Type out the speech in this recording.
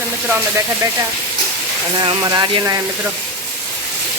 મિત્રો, અમે બેઠા બેઠા અને અમારા આર્યના મિત્રો.